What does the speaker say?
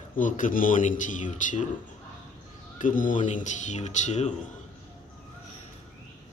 Well, good morning to you too. Good morning to you too.